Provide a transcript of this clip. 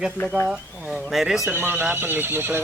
घेतलं का? नाही, रेसल म्हणून आपण एक मोकळ्या.